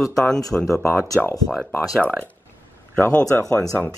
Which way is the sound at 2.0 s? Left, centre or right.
Left.